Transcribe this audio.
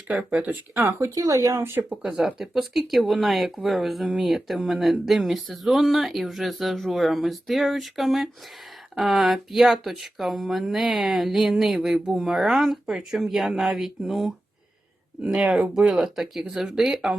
Шкарпеточки. А, хотіла я вам ще показати, оскільки вона, як ви розумієте, в мене демісезонна і вже з ажурами, з дирочками. П'яточка у мене лінивий бумеранг, причому я навіть, ну, не робила так, як завжди, а